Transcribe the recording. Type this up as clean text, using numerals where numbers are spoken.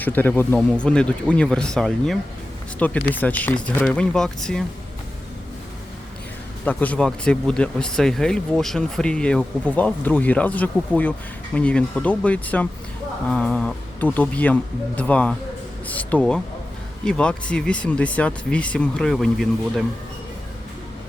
4 в одному. Вони йдуть універсальні. 156 гривень в акції. Також в акції буде ось цей гель Wash and Free. Я його купував, другий раз вже купую. Мені він подобається. Тут об'єм 2,100 і в акції 88 гривень він буде.